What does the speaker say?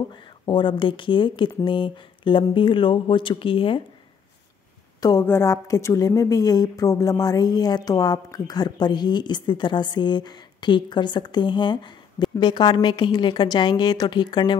और अब देखिए कितनी लंबी लो हो चुकी है। तो अगर आपके चूल्हे में भी यही प्रॉब्लम आ रही है तो आप घर पर ही इसी तरह से ठीक कर सकते हैं। बेकार में कहीं लेकर जाएंगे तो ठीक करने।